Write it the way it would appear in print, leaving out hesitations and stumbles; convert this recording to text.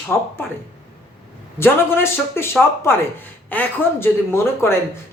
সব পারে, জনগণের শক্তি সব পারে। এখন যদি মনে করেন।